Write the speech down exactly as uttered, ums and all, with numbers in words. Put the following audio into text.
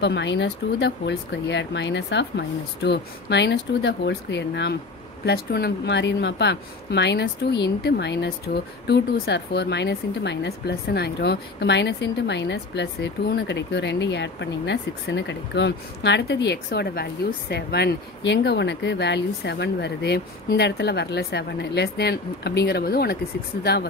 இப்போ minus two the whole square minus of minus two minus two the whole ஸ்கொயர்னா plus டூன்னு மாறிடுமாப்பா minus two into minus two two twos are four minus into minus ப்ளஸ்ன்னு ஆயிரும் இங்கே minus into minus plus டூன்னு கிடைக்கும் ரெண்டு add பண்ணிங்கன்னா சிக்ஸ்னு கிடைக்கும் அடுத்தது எக்ஸோட வேல்யூ செவன் எங்கே உனக்கு வேல்யூ செவன் வருது இந்த இடத்துல வரல seven less than அப்படிங்கிற போது உனக்கு சிக்ஸ் தான்.